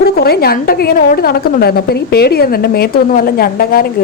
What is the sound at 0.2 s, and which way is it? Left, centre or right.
A woman's voice, left.